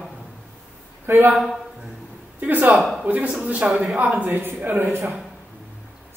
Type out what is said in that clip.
可以吧？这个时候我这个是不是小于等于2分之 h L H 啊？